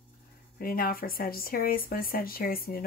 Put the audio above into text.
Ready now for Sagittarius. What does Sagittarius need to